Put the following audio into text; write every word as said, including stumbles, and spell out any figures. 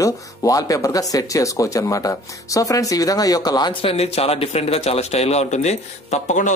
Wall paper గా set చేసుకోవచ్చు అనమాట. సో ఫ్రెండ్స్, ఈ విధంగా ఈ యొక్క లాంచర్ అనేది చాలా డిఫరెంట్ గా చాలా స్టైల్ గా ఉంటుంది. తప్పకుండా.